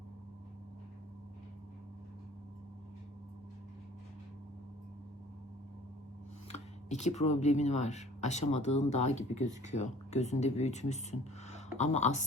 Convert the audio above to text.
İki problemin var. Aşamadığın dağ gibi gözüküyor. Gözünde büyütmüşsün. Ama aslında